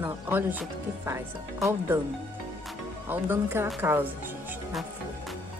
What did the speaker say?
Olha o jeito que faz, ó. Olha o dano. Olha o dano que ela causa, gente, na folha.